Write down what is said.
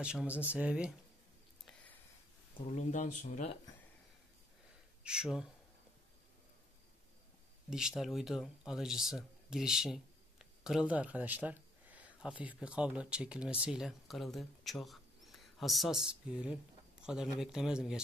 Açmamızın sebebi kurulumdan sonra şu dijital uydu alıcısı girişi kırıldı arkadaşlar. Hafif bir kablo çekilmesiyle kırıldı. Çok hassas bir ürün. Bu kadarını beklemezdim gerçekten.